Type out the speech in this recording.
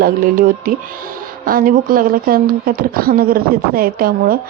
लागलेली होती आणि भूक लागला कारण काहीतरी खाणं गरजेचं आहे त्यामुळं.